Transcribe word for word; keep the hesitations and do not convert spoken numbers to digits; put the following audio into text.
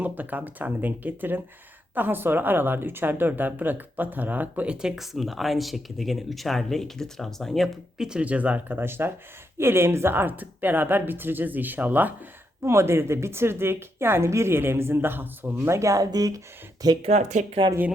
Mutlaka bir tane denk getirin. Daha sonra aralarda üçer dörder bırakıp batarak bu etek kısmında aynı şekilde gene üçerli ikili trabzan yapıp bitireceğiz arkadaşlar. Yeleğimizi artık beraber bitireceğiz inşallah. Bu modeli de bitirdik. Yani bir yeleğimizin daha sonuna geldik. Tekrar tekrar yeni